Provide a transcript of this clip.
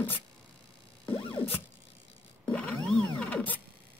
(no speech)